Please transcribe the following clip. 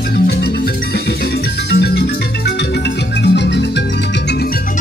(no speech)